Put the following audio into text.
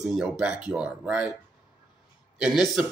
In your backyard, right? And this